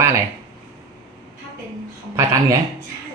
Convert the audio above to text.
ว่าอะไร ถ้าเป็น ภาษาเหนือ ใช่